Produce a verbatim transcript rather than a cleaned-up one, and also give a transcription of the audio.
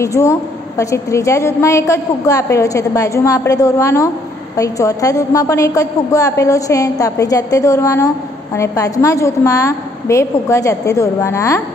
બીજું, પછી ત્રીજા જૂથમાં એક જ ફુગ્ગો આપેલો છે, તો બાજુમાં આપણે દોરવાનો. પછી ચોથા જૂથમાં પણ એક જ ફુગ્ગો આપેલો છે, તો આપણે જાતે દોરવાનો. અને પાંચમા જૂથમાં બે ફુગ્ગા જાતે દોરવાના.